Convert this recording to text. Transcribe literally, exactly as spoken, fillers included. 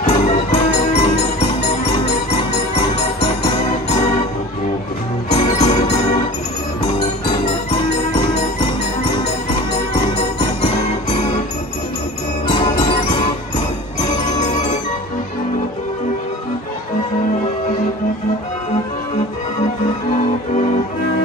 (no speech)